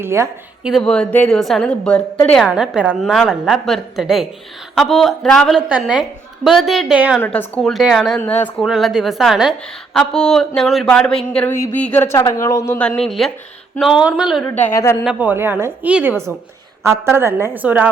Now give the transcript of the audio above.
ഇല്ല, ഇത് ബർത്ത്ഡേ ദിവസമാണ്. ഇത് ബർത്ത്ഡേ ആണ്, പിറന്നാളല്ല, ബർത്ത്ഡേ. അപ്പോൾ രാവിലെ തന്നെ ബർത്ത്ഡേ ഡേ ആണ് കേട്ടോ, സ്കൂൾ ഡേ ആണ് ഇന്ന്, സ്കൂളുള്ള ദിവസമാണ്. അപ്പോൾ ഞങ്ങൾ ഒരുപാട് ഭയങ്കര ഭീകര ചടങ്ങുകളൊന്നും തന്നെ ഇല്ല, നോർമൽ ഒരു ഡേ തന്നെ പോലെയാണ് ഈ ദിവസവും, അത്ര തന്നെ. സോ.